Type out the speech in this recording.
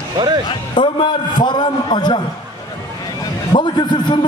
Ömer Farhan Acar. Balıkesir Sındık.